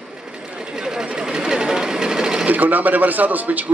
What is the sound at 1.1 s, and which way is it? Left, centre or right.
Sewing machine, centre.